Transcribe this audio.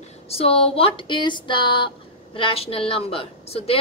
So what is the rational number? So there